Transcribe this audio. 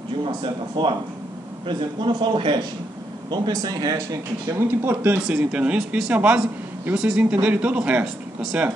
De uma certa forma? Por exemplo, quando eu falo hashing, vamos pensar em hashing aqui, que é muito importante vocês entendam isso, porque isso é a base de vocês entenderem todo o resto, tá certo?